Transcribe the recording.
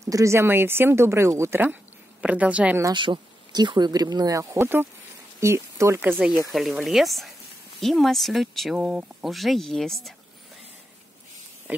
Друзья мои, всем доброе утро. Продолжаем нашу тихую грибную охоту. И только заехали в лес, и маслючок уже есть.